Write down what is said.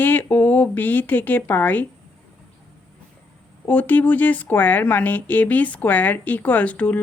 AOB থেকে পাই অতিভুজের square মানে AB square equals to.